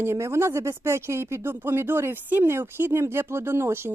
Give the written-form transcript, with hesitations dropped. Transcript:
Вона забезпечує помідори всім необхідним для плодоношення.